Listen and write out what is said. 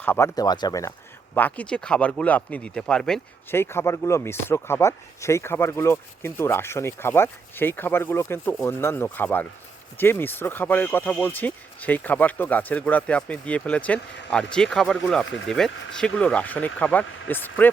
খাবার দেওয়া যাবে না। বাকি যে খাবারগুলো আপনি দিতে পারবেন সেই খাবারগুলো মিশ্র খাবার, সেই খাবারগুলো কিন্তু রাসায়নিক খাবার, সেই খাবারগুলো কিন্তু অন্যান্য খাবার। যে মিশ্র খাবারের কথা বলছি সেই খাবার তো গাছের গোড়াতে আপনি দিয়ে ফেলেছেন, আর যে খাবারগুলো আপনি দেবেন সেগুলো রাসায়নিক খাবার, স্প্রে।